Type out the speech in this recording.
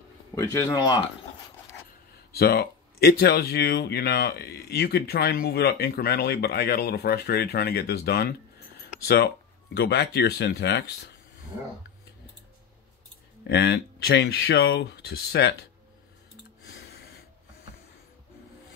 Which isn't a lot. So it tells you, you know, you could try and move it up incrementally, but I got a little frustrated trying to get this done. So go back to your syntax and change show to set.